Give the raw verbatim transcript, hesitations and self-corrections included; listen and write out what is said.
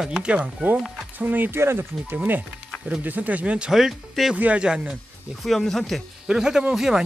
인기가 많고 성능이 뛰어난 제품이기 때문에 여러분들이 선택하시면 절대 후회하지 않는, 예, 후회 없는 선택. 여러분 살다 보면 후회 많이.